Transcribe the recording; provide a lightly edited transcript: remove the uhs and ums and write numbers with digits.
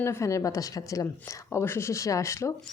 ফ্যানের বাতাস খাচ্ছিলাম। অবশেষে সে আসলো।